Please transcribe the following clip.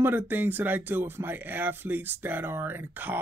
Some of the things that I do with my athletes that are in college.